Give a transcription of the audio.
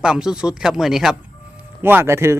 ปั๊มสุดๆครับมื้อนี้ครับ ง่วกระถึก